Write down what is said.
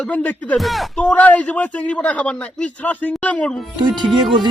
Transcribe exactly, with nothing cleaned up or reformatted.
Girlfriend দেখতে দেবে। তোরা এই জীবনে চিংড়ি পোটা খাবার নাই, তুই সারা সিঙ্গেলে মরবো। তুই ঠিকই করছিস।